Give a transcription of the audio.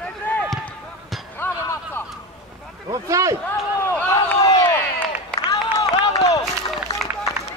Офсайд!